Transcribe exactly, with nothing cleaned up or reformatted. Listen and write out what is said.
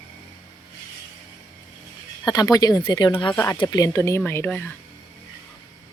ถ้าทำพวกอย่างอื่นเสร็จเร็วนะคะ ก็อาจจะเปลี่ยนตัวนี้ใหม่ด้วยค่ะ